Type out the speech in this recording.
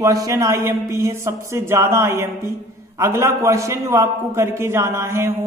Question IMP है, सबसे ज्यादा आईएमपी। अगला क्वेश्चन जो आपको करके जाना है।